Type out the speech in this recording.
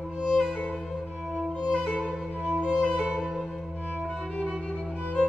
(no speech)